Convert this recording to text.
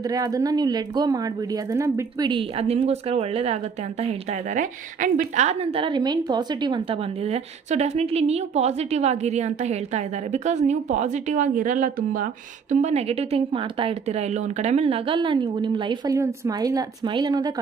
ಅದನ್ನು ನೀವು let go ಮಾಡಿಬಿಡಿ, ಅದನ್ನು ಬಿಟ್ಬಿಡಿ, ಅದು ನಿಮಗೋಸ್ಕರ ಒಳ್ಳೇದಾಗುತ್ತೆ ಅಂತ ಹೇಳ್ತಾ ಇದ್ದಾರೆ. ಆ್ಯಂಡ್ ಬಿಟ್ಟು ಆದ ನಂತರ ರಿಮೈನ್ ಪಾಸಿಟಿವ್ ಅಂತ ಬಂದಿದೆ. ಸೊ ಡೆಫಿನೆಟ್ಲಿ ನೀವು ಪಾಸಿಟಿವ್ ಆಗಿರಿ ಅಂತ ಹೇಳ್ತಾ ಇದ್ದಾರೆ. Because ನೀವು ಪಾಸಿಟಿವ್ ಆಗಿರಲ್ಲ, ತುಂಬ ತುಂಬ ನೆಗೆಟಿವ್ ಥಿಂಕ್ ಮಾಡ್ತಾ ಇರ್ತೀರಾ ಎಲ್ಲೋ ಒಂದು ಕಡೆ. ಆಮೇಲೆ ನಗಲ್ಲ ನೀವು, ನಿಮ್ಮ ಲೈಫಲ್ಲಿ ಒಂದು ಸ್ಮೈಲ್ ಅನ್ನೋದೇ.